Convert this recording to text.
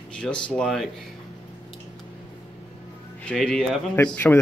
Just like J.D. Evans. Hey, show me.